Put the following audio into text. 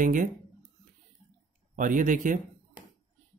और ये देखिए।